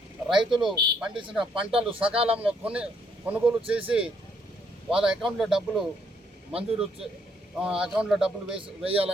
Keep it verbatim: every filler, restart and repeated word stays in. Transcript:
రైతులు పండించిన పంటలు సకాలంలో కొని కొనుగోలు చేసి వాళ్ళ అకౌంట్లో డబ్బులు మంజూరు చే- ఆ, అకౌంట్లో డబ్బులు వేసి వేయాలి.